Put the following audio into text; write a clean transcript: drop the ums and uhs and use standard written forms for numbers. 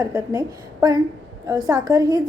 हरकत नाही, पण साखर ही.